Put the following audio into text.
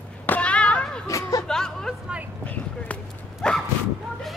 Wow, that was like great.